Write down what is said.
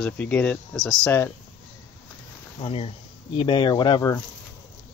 If you get it as a set on your eBay or whatever.